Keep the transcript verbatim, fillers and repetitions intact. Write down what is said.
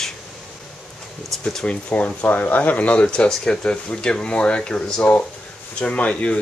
It's between four and five. I have another test kit that would give a more accurate result, which I might use.